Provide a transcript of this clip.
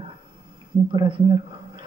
Не по размеру.